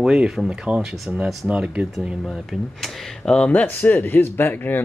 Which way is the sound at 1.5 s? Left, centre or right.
Centre.